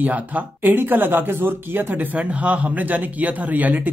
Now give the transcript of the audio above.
किया था, एड़ी का लगा के जोर किया था डिफेंड, हाँ हमने जाने किया था रियलिटी।